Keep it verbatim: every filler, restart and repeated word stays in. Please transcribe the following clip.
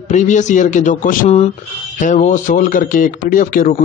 Previous year के जो question हैं वो सोल्व करके एक P D F के रूप में।